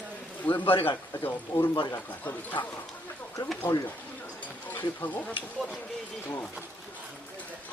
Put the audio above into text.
왼발이 갈 거야, 저 오른발이 갈 거야. 저기 딱. 그리고 벌려. 그립하고.